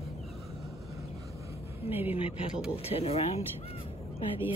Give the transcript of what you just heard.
Maybe my paddle will turn around by the